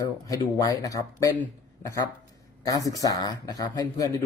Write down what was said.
ให้ดูไว้นะครับ เป็นนะครับการศึกษานะครับให้เพื่อนได้ดู